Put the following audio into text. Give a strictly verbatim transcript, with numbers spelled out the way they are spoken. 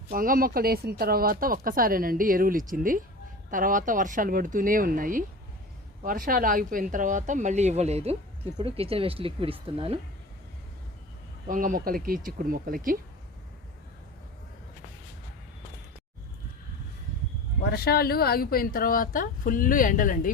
వంగ మొక్కలు వేసిన తర్వాత ఒక్కసారేనండి ఎరువులు ఇచ్చింది. తర్వాత వర్షాలు పడుతూనే ఉన్నాయి. వర్షాలు ఆగిపోయిన తర్వాత మళ్ళీ ఇవ్వలేదు. ఇప్పుడు kitchen waste liquid ఇస్తున్నాను వంగ మొక్కలకి, చిక్కుడు మొక్కలకి. వర్షాలు ఆగిపోయిన తర్వాత ఫుల్ ఎండలండి.